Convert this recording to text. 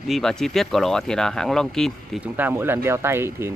Đi vào chi tiết của nó thì là hãng Lonkin, thì chúng ta mỗi lần đeo tay thì